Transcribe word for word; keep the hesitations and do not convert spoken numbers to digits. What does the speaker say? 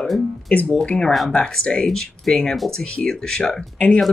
Is walking around backstage, being able to hear the show. Any other